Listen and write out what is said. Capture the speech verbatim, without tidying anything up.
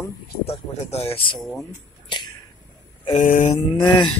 Так виглядає салон. Е, не.